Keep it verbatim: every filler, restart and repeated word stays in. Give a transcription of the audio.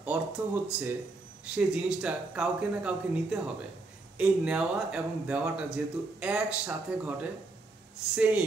অর্থ হচ্ছে সে জিনিসটা কাউকে না কাউকে নিতে হবে। এই নেওয়া এবং দেওয়াটা যেহেতু একসাথে ঘটে, সেম।